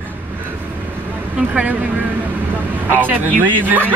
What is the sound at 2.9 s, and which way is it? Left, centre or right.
Speech, right.